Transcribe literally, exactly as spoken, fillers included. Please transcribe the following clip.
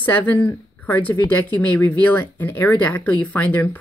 Seven cards of your deck, you may reveal an Aerodactyl you find their